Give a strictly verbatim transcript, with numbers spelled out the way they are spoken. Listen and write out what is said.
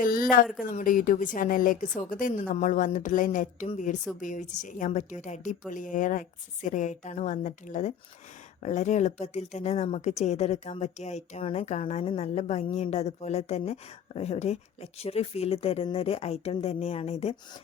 എല്ലാവർക്കും നമ്മുടെ യൂട്യൂബ് ചാനലിലേക്ക് സ്വാഗതം. ഇന്ന് നമ്മൾ വന്നിട്ടുള്ള നെറ്റും ബീഡ്സും ഉപയോഗിച്ച് ചെയ്യാൻ പറ്റിയ ഒരു അടിപൊളി ഹെയർ ആക്സസറി ആയിട്ടാണ് വന്നിട്ടുള്ളത്. വളരെ എളുപ്പത്തിൽ തന്നെ നമുക്ക് ചെയ്തെടുക്കാൻ പറ്റിയ ഐറ്റമാണ്. കാണാനും നല്ല ഭംഗിയുണ്ട്. അതുപോലെ തന്നെ ഒരു ലക്ഷറി ഫീൽ തരുന്നൊരു ഐറ്റം തന്നെയാണിത്.